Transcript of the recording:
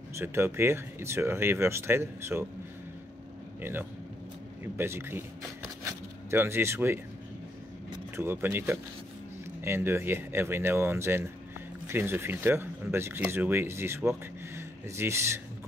The top here, it's a reverse thread, so you know, you basically turn this way to open it up, and yeah, every now and then clean the filter. And basically the way this works, this